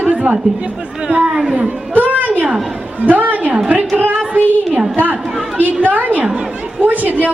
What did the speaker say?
Тебе звати? Даня. Даня! Даня, прекрасне ім'я. Так. І Даня хоче для